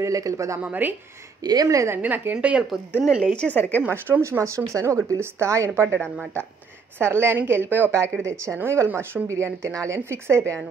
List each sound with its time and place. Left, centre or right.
0.0 s speech: right
0.6 s speech: right
1.4 s speech: right
2.0 s a woman's voice: right
3.3 s a woman's voice: left
3.8 s speech: right
4.2 s speech: right
7.0 s speech: right